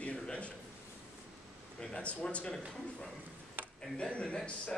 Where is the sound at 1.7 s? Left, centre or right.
Centre.